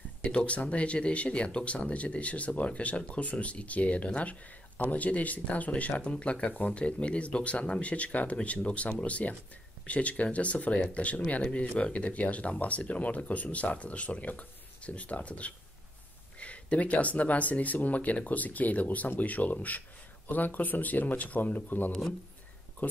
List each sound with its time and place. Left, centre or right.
0.2 s speech: left